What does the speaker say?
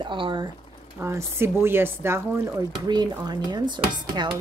Our sibuyas dahon or green onions or scallions.